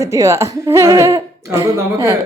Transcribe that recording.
പോസിറ്റീവാ. അപ്പൊ നമുക്ക്.